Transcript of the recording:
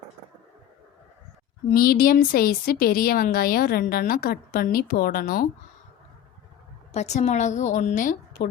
Medium size பெரிய வெங்காயம் ரெண்டெண்ணம் cut பண்ணி போடணும். பச்சை மிளகு 1.